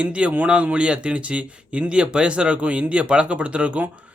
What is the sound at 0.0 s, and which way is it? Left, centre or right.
Speech, right.